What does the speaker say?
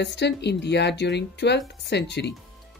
Western India during 12th century.